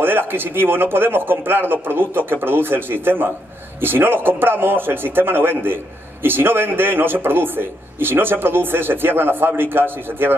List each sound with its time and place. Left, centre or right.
0.0 s a man's voice: right